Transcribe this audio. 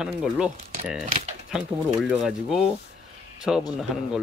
걸로, 예, 상품으로 올려가지고 처분하는 걸로.